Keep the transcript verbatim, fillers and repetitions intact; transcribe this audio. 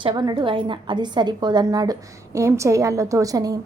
చ్యవనుడు అయినా అది సరిపోదన్నాడు. ఏం చేయాలో తోచని.